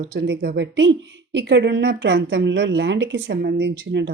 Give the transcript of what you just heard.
అవుతుంది కాబట్టి ఇక్కడున్న ప్రాంతంలో ల్యాండ్కి సంబంధించిన.